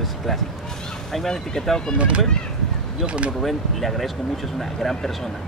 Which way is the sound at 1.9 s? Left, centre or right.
Right.